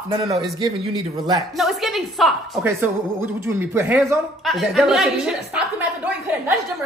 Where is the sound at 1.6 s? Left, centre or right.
Centre.